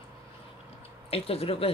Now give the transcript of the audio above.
Esto creo que es